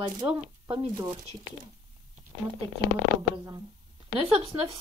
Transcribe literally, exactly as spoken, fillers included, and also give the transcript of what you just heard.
Кладем помидорчики. Вот таким вот образом. Ну и, собственно, все.